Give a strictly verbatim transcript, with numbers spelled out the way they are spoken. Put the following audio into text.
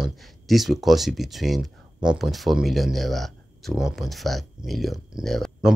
This will cost you between one point four million naira to one point five million naira. Number